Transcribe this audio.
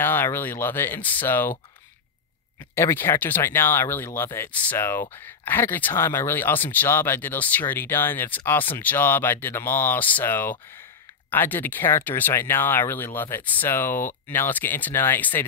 I really love it, and so every character's right now, I really love it. So I had a great time. I really awesome job. I did those two already done. It's awesome job. I did them all. So I did the characters right now. I really love it. So now let's get into tonight. Save.